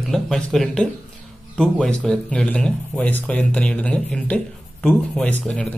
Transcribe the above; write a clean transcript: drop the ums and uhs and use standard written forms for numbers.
Y square into 2y square இங்கே எழுதுங்க. Y square தனி எழுதுங்க, into 2y square எழுதுங்க.